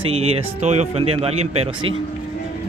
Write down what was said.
Si estoy ofendiendo a alguien, pero sí.